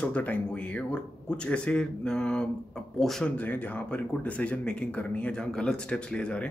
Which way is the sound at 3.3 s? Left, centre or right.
Left.